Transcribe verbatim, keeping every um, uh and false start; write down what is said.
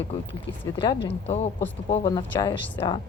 Кількість відряджень, то поступово навчаєшся.